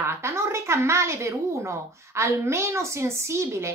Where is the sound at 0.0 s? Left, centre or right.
Right.